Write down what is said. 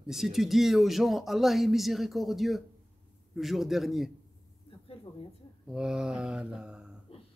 Mais si tu dis aux gens, Allah est miséricordieux, le jour dernier. Après, ils ne vont rien faire. Voilà.